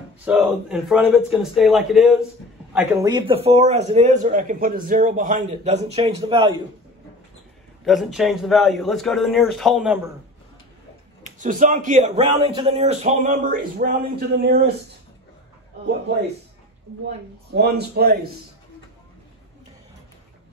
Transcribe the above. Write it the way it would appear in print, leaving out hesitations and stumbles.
So in front of it's going to stay like it is. I can leave the 4 as it is, or I can put a 0 behind it. Doesn't change the value. Doesn't change the value. Let's go to the nearest whole number. Susankia, rounding to the nearest whole number is rounding to the nearest what place? Ones. Ones place.